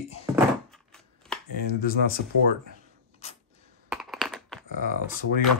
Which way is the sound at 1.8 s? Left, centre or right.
Centre.